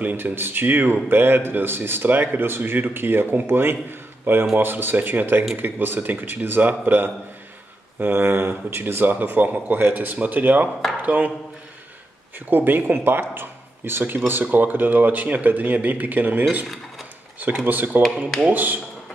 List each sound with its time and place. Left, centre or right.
0.0 s speech: right
12.4 s speech: right
17.6 s speech: right